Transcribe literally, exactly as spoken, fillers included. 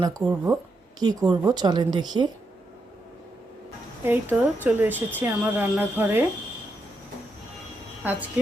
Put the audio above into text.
করব, কি করব চলেন দেখি। এই তো চলে এসেছি আমার রান্নাঘরে। আজকে।